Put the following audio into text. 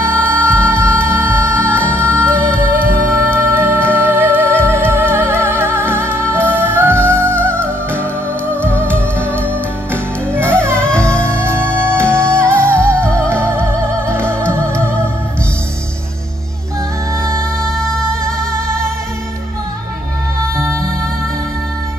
(no speech)